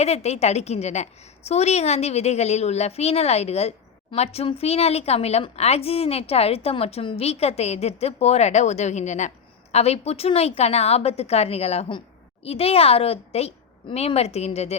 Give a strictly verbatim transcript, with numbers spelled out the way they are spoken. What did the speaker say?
சேதத்தை தடுக்கின்றன. சூரியகாந்தி விதைகளில் உள்ள ஃபீனாலாய்டுகள் மற்றும் ஃபீனாலிக் அமிலம் ஆக்சிஜனேற்ற அழுத்தம் மற்றும் வீக்கத்தை எதிர்த்து போராட உதவுகின்றன. அவை புற்றுநோய்க்கான ஆபத்து காரணிகளாகும். இதய ஆரோக்கியத்தை மேம்படுத்துகின்றது.